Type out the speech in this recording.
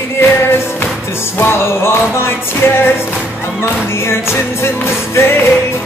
Years to swallow all my tears among the urchins in the street.